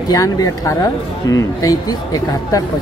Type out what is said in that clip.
91 18 33 71।